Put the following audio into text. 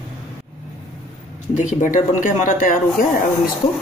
देखिए बैटर बनके हमारा तैयार हो गया है। अब हम इसको